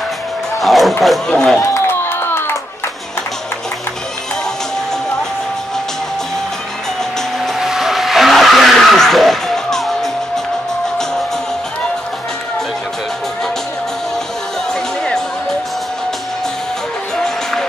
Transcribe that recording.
Aufpassen, Junge. Und ab in die Liste.